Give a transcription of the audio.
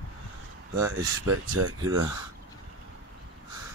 That is spectacular.